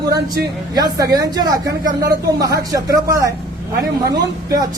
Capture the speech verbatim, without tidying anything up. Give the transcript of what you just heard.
गुरांची, या सगळ्यांची राखण करणारा तो महाक्षेत्रपाळ आहे आणि म्हणून त्याच्या.